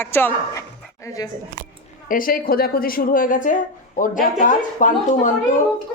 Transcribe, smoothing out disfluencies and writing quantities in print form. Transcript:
চল, এই যে এসেই খোঁজাখুঁজি শুরু হয়ে গেছে। ওর যা কাজ, পান্টু মান্টু।